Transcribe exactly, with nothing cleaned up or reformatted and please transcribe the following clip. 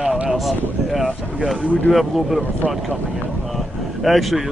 Yeah, yeah, we got, we do have a little bit of a front coming in. Uh, actually.